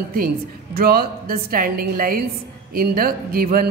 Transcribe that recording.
Things. Draw the standing lines in the given.